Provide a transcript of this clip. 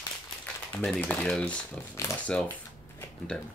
Many videos of myself and Dan.